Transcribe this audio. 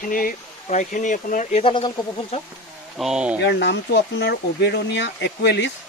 প্ৰায়খিনি আপোনাৰ এইডাল এডাল কপৌ ফুল চাওক। ইয়াৰ নামটো আপোনাৰ অবেৰনিয়া একুৱেলিছ।